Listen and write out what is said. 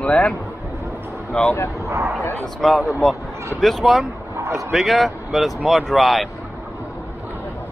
Lamb? No. It's more, but this one is bigger, but it's more dry.